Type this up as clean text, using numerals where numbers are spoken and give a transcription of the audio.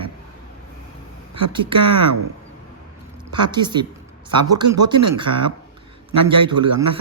8 ภาพที่ 9 ภาพที่ 10 3 ฟุตครึ่งโพสต์ที่ 1 ครับ งานใยถั่วเหลืองนะ